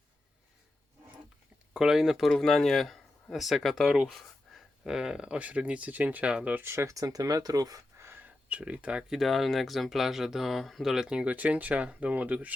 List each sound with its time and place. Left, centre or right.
1.7 s speech: centre
2.3 s speech: centre
4.1 s a sound: centre
4.8 s speech: centre
6.5 s speech: right
7.1 s speech: right
7.9 s a sound: right
8.2 s speech: right
9.1 s speech: centre
11.3 s speech: right